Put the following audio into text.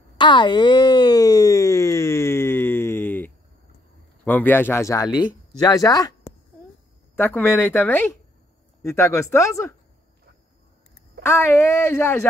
Aê! Vamos viajar já ali? Já já? Tá comendo aí também? E tá gostoso? Aê, já já!